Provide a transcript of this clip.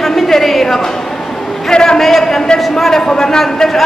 Hemî derê heba. Hera me yek em dev ji malê xwe bernadin, dev ji.